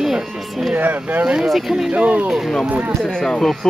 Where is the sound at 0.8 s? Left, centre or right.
Right.